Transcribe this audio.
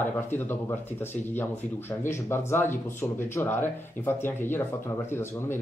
Partita dopo partita se gli diamo fiducia. Invece Barzagli può solo peggiorare, infatti anche ieri ha fatto una partita secondo me